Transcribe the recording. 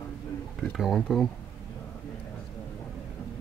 Pete Palindrome.